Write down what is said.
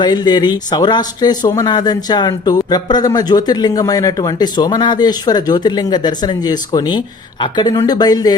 బయలుదేరి సౌరాష్ట్రే సోమనాథంచ అంటూ ప్రప్రథమ జ్యోతిర్లింగమైనటువంటి సోమనాథేశ్వర జ్యోతిర్లింగ దర్శనం చేసుకొని అక్కడి నుండి బయలుదేరి.